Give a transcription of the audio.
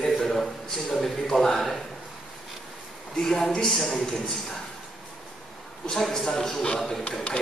Direbbero sindrome bipolare, di grandissima intensità. U sacristano suo, per